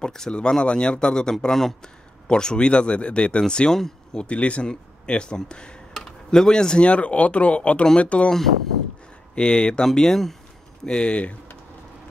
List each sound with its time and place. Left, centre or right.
0.0 s speech: centre
9.3 s speech: centre